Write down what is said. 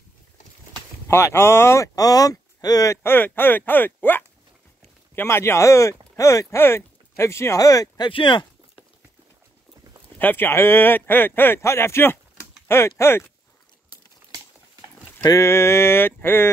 Hot, hot, hot, hot, hot, hot, hot. Ué. Queimadinha, hot, hot, hot. Revistinha, hot, revistinha. Revistinha, hot, hot, hot, hot, revistinha. Hot, hot. Hot, hot.